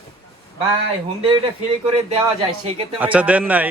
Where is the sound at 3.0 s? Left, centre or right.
Centre.